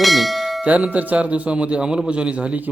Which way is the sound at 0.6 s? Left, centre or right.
Right.